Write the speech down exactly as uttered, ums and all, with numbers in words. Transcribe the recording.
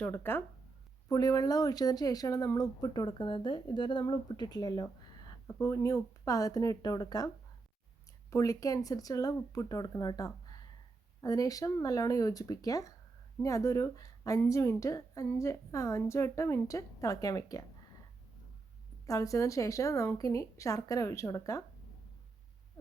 കൊടുക്കാം. പുളിവെള്ളം ഒഴിച്ചതിന് ശേഷമാണ് നമ്മൾ ഉപ്പിട്ട് കൊടുക്കുന്നത്. ഇതുവരെ നമ്മൾ ഉപ്പിട്ടിട്ടില്ലല്ലോ. അപ്പോൾ ഇനി ഉപ്പ് പാകത്തിന് ഇട്ട് കൊടുക്കാം. പുളിക്കനുസരിച്ചുള്ള ഉപ്പിട്ട് കൊടുക്കണം കേട്ടോ. അതിനുശേഷം നല്ലോണം യോജിപ്പിക്കുക. ഇനി അതൊരു അഞ്ച് മിനിറ്റ് അഞ്ച് ആ അഞ്ചോ എട്ടോ മിനിറ്റ് തിളയ്ക്കാൻ വെക്കുക. തിളച്ചതിന് ശേഷം നമുക്കിനി ശർക്കര ഒഴിച്ചു കൊടുക്കാം.